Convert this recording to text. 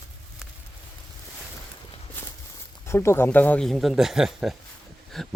풀도 감당하기 힘든데.